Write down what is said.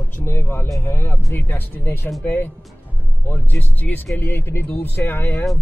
पहुंचने वाले हैं अपनी डेस्टिनेशन पे, और जिस चीज़ के लिए इतनी दूर से आए हैं।